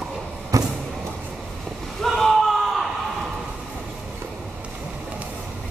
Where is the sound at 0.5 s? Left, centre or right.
Right.